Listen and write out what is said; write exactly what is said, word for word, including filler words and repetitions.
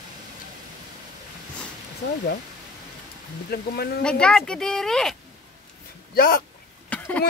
Sayang. Biglang gumano. My God, kadiri! Yak!